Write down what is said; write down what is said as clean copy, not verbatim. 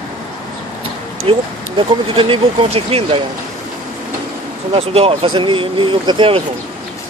Jo, det har kommit ut en ny bok om Check Mindre igen. Sån där som du har, fast en ny uppdaterad version.